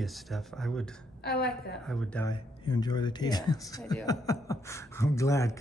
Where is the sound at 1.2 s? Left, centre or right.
Left.